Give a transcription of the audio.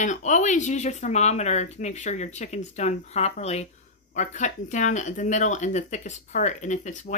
And always use your thermometer to make sure your chicken's done properly, or cut down the middle and the thickest part. And if it's